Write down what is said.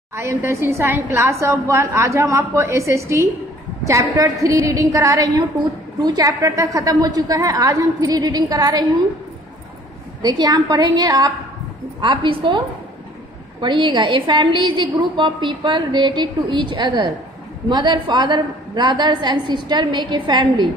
I am Tahseen Shaheen, class of 1। आज हम आपको SST chapter 3 reading करा रही हूँ। टू चैप्टर तक खत्म हो चुका है, आज हम 3 रीडिंग करा रही हूँ। देखिए हम पढ़ेंगे, आप इसको पढ़िएगा। A family is a group of people related to each other. Mother, father, brothers and sister make a family.